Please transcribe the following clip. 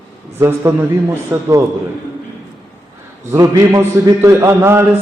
Застановімося добре. Зробімо собі той аналіз.